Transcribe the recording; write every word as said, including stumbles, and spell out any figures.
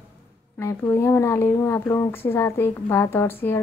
मैं पूरियाँ बना ले रही हूँ। आप लोगों के साथ एक बात और शेयर।